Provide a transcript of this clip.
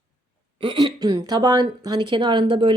Tabağın hani kenarında böyle.